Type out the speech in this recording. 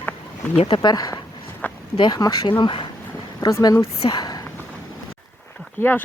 Є тепер де машинам розминуться. Так, я вже.